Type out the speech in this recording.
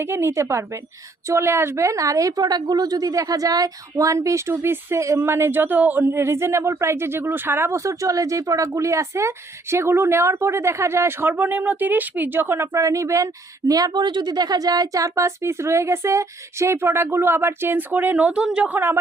থেকে নিতে পারবেন, চলে আসবেন। আর এই প্রোডাক্টগুলো যদি দেখা যায় 1 পিস 2 পিস, মানে যত রিজনেবল প্রাইসে যেগুলো সারা বছর চলে যেই প্রোডাক্টগুলি আছে, সেগুলো নেওয়ার পরে দেখা যায় সর্বনিম্ন 30 পিস যখন আপনারা নেবেন, নেওয়ার পরে যদি দেখা যায় 4-5 পিস রয়ে গেছে, সেই প্রোডাক্টগুলো আবার চেঞ্জ করে নতুন যখন আবার।